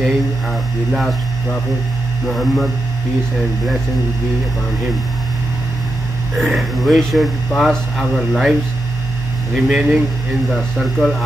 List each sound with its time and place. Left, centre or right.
0.0 s speech: centre
6.3 s speech: centre
9.7 s speech: centre
10.5 s speech: centre